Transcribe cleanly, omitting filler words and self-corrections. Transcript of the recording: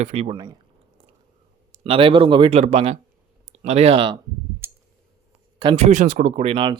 Feel பண்ணுவீங்க. நிறைய பேர் உங்கள் வீட்டில் இருப்பாங்க. நிறையா கன்ஃபியூஷன்ஸ் கொடுக்கக்கூடிய நாள்.